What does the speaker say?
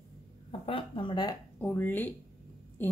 അപ്പോൾ നമ്മുടെ ഉള്ളി,